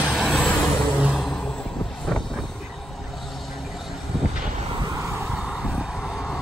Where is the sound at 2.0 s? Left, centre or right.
Centre.